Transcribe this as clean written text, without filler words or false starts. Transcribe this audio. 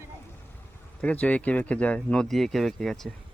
ঠিক আছে, এঁকে বেঁকে যায়, নদী এঁকে বেঁকে গেছে।